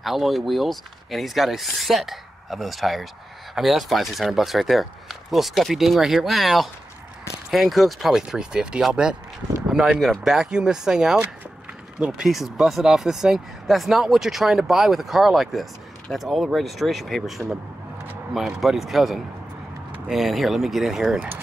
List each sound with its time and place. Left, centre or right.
0.0 s speech: centre